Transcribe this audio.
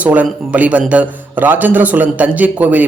சோழன் வழிவந்த ராஜேந்திர சோழன் தஞ்சை கோவிலை.